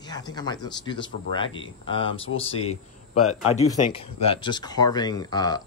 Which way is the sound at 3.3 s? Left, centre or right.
Left.